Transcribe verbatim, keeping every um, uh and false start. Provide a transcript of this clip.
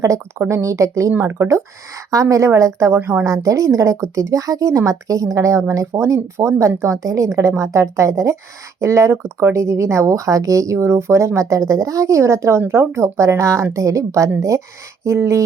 ಕಡೆ ಕುತ್ಕೊಂಡು ನೀಟಾಗಿ ಕ್ಲೀನ್ ಮಾಡಿಕೊಂಡು ಆಮೇಲೆ ಒಳಗೆ ತಗೊಂಡು ಹೋಗೋಣ ಅಂತೇಳಿ ಹಿಂದ್ಗಡೆ ಕೂತಿದ್ವಿ. ಹಾಗೆ ನಮ್ಮ ಅತ್ತಿಗೆ ಹಿಂದ್ಗಡೆ ಅವ್ರ ಮನೆ ಫೋನಿನ ಫೋನ್ ಬಂತು ಅಂತ ಹೇಳಿ ಹಿಂದ್ಗಡೆ ಮಾತಾಡ್ತಾ ಇದ್ದಾರೆ. ಎಲ್ಲರೂ ಕುತ್ಕೊಂಡಿದ್ದೀವಿ ನಾವು. ಹಾಗೆ ಇವರು ಫೋನಲ್ಲಿ ಮಾತಾಡ್ತಾ ಇದ್ದಾರೆ. ಹಾಗೆ ಇವ್ರ ಹತ್ರ ಒಂದು ರೌಂಡ್ ಹೋಗಿ ಬರೋಣ ಅಂತ ಹೇಳಿ ಬಂದೆ. ಇಲ್ಲಿ.